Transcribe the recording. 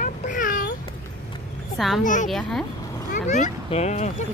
शाम हो गया है अभी।